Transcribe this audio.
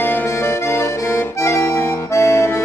(no speech)